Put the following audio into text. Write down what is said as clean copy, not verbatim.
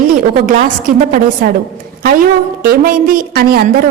ఒక గ్లాస్ కింద పడేశాడు. అయ్యో ఏమైంది అని అందరూ.